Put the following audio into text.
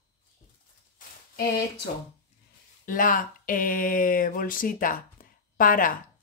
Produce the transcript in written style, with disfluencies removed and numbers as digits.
He hecho la bolsita para